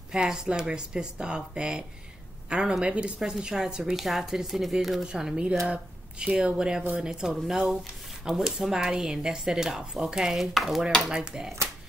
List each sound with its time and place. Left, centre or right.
0.1 s speech: centre
3.2 s speech: centre
5.0 s speech: centre
11.0 s speech: centre